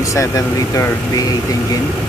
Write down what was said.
7 liter V8 engine.